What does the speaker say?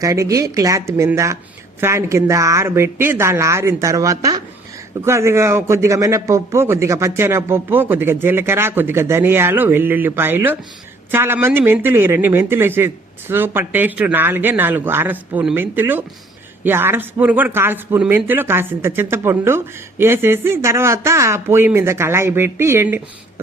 కడిగి క్లాత్ మీద ఫ్యాన్ కింద ఆరబెట్టి దాన్ని ఆరిన తర్వాత కొద్దిగా కొద్దిగా మినపప్పు, కొద్దిగా పచ్చెనపప్పు, కొద్దిగా జీలకర్ర, కొద్దిగా ధనియాలు, వెల్లుల్లిపాయలు. చాలామంది మెంతులు వేయరండి. మెంతులు వేసే సూపర్ టేస్ట్. నాలుగే నాలుగు, అర స్పూన్ మెంతులు, ఈ అర స్పూన్ కూడా కాలు స్పూన్ మెంతులు, కాసింత చింతపండు వేసేసి తర్వాత పొయ్యి మీద కళాయి పెట్టి ఎండి.